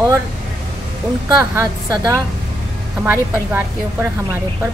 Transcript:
और उनका हाथ सदा हमारे परिवार के ऊपर, हमारे ऊपर।